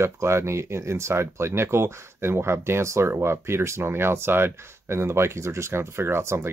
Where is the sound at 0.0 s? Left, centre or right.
Right.